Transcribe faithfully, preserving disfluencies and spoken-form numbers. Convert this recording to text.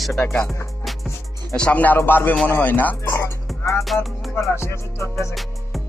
টাকা। সামনে আরো বাড়বে মনে হয় না?